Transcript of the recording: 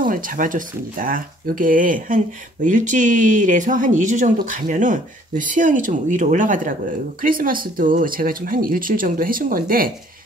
잡아줬습니다. 요게 한 일주일에서 한 2주 정도 가면은 수형이 좀 위로 올라가더라고요. 크리스마스도 제가 좀 한 일주일 정도 해준 건데.